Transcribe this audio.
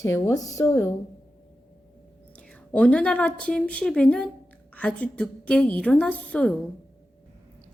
재웠어요. 어느 날 아침 실비는 아주 늦게 일어났어요.